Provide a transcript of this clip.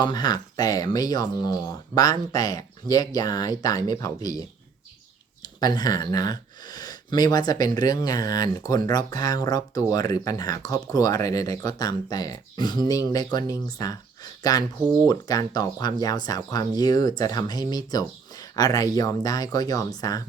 มหักแต่ไม่ยอมงอ บ้านแตกแยกย้ายตายไม่เผาผี ปัญหานะ ไม่ว่าจะเป็นเรื่องงาน คนรอบข้างรอบตัวหรือปัญหาครอบครัวอะไรใด ๆ ก็ตามแต่ นิ่งได้ก็นิ่งซะ การพูดการต่อความยาวสาวความยืดจะทำให้ไม่จบ อะไรยอมได้ก็ยอมซะ